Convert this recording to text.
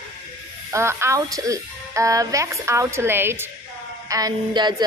Wax outlet and the